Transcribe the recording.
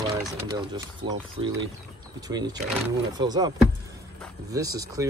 And they'll just flow freely between each other. And then when it fills up, this is clear.